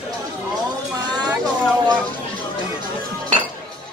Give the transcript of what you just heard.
Oh my God.